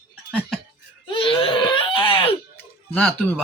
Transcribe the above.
না, তুমি।